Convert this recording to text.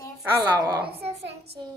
Olha lá, ó.